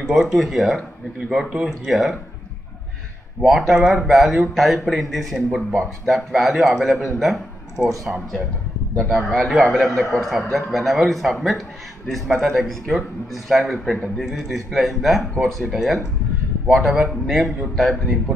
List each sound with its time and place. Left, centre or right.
0.0 s a man's voice: centre
3.3 s a man's voice: centre
8.9 s a man's voice: centre